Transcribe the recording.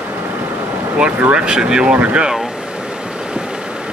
What direction you want to go.